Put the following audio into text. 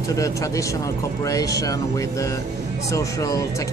To the traditional cooperation with the social.